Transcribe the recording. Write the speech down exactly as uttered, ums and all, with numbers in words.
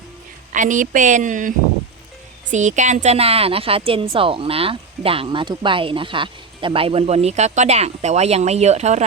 อันนี้เป็น สีกาญจนานะคะ เจนสองนะ ด่างมาทุกใบนะคะ แต่ใบบนบนนี้ก็ก็ด่างแต่ว่ายังไม่เยอะเท่าไหร่